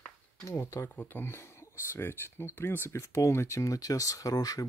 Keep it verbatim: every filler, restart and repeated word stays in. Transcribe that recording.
Ну, вот так вот он светит. Ну, в принципе, в полной темноте с хорошей.